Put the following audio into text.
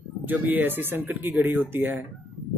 जब ये ऐसी संकट की घड़ी होती है।